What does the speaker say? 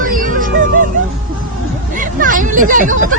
Timely জায়গা মতো।